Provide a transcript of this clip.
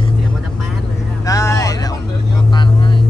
เสียงมันจะแป๊ดเลยอะ ได้เดี๋ยว ตันให้